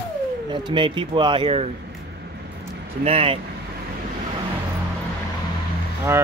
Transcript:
Not too many people out here tonight. All